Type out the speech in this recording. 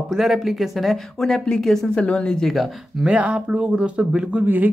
Popular application है, उन application से लोन लीजिएगा। मैं आप लोगों को दोस्तों बिल्कुल भी यही